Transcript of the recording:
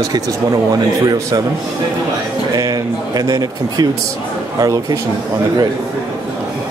This case it's 101 and 307, and then it computes our location on the grid.